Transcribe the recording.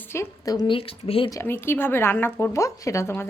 তো mixed veg আমি কিভাবে রান্না করব সেটা তোমাদের।